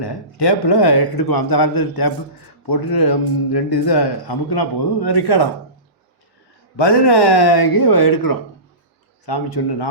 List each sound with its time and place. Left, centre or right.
0.0 s a man's voice: left
6.7 s a man's voice: left